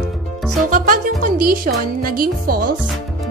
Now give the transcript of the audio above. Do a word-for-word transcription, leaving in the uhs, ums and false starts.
So, kapag yung condition naging false,